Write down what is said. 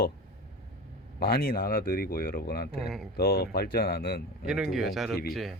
많이 나눠드리고 여러분한테 더 그래. 발전하는 이런 기회 잘 두봉TV. 없지.